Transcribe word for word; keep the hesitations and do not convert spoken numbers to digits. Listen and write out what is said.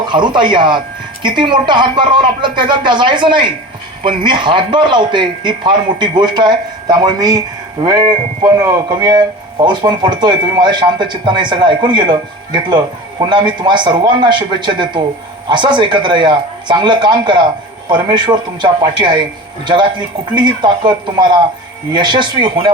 खारुताई आहात. किती मोठा हातभार लावला आपलं त्याच्यात त्या जायचं नाही, पण मी हातभार लावते ही फार मोठी गोष्ट आहे. त्यामुळे मी वेळ पण अ, कमी आहे, पाऊस पण पडतोय, तुम्ही माझ्या शांत चित्ताने हे सगळं ऐकून गेलं घेतलं. पुन्हा मी तुम्हा सर्वांना शुभेच्छा देतो. असंच एकत्र या, चांगलं काम करा. परमेश्वर तुमच्या पाठी आहे. जगातली कुठलीही ताकद तुम्हाला यशस्वी होण्या.